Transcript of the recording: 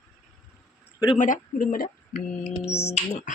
ഒരു ഉമ്മ, ഒരു ഉമ്മ.